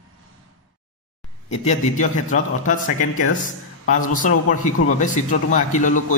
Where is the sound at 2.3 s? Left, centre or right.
Left.